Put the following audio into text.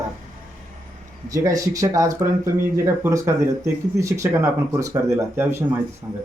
जे काही शिक्षक आजपर्यंत तुम्ही जे काही पुरस्कार दिले, ते किती शिक्षकांना आपण पुरस्कार दिला, त्याविषयी माहिती सांगा.